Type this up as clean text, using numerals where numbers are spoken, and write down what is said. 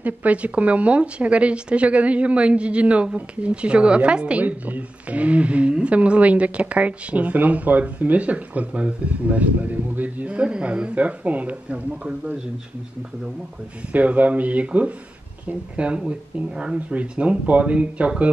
Depois de comer um monte, agora a gente tá jogando Jumanji de novo, que a gente jogou faz tempo. Movediça. Estamos lendo aqui a cartinha. Você não pode se mexer, porque quanto mais você se mexe na areia movediça, mais você afunda. Tem alguma coisa da gente que a gente tem que fazer alguma coisa. Seus amigos can come within arm's reach. Não podem te alcançar.